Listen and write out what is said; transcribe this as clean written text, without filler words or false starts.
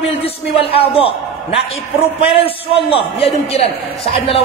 bil jismi wal a'dha. Na ipropa iran so Allah, miyadn kiran sa adn a